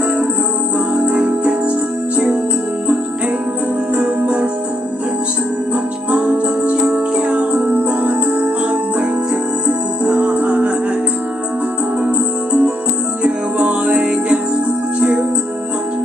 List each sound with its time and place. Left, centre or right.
0.7 s music: right
3.9 s music: right
6.1 s music: right
9.7 s music: right
12.0 s music: right